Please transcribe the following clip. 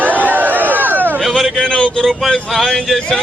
ఎవరికైనా ఒక రూపాయి సహాయం చేశాను.